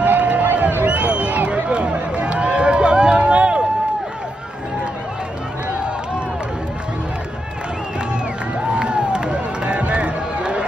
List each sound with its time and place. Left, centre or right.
0.0 s crowd: right
0.6 s a sound: right
8.7 s crowd: right